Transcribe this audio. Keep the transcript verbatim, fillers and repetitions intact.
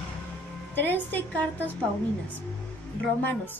Tres de cartas paulinas. Romanos.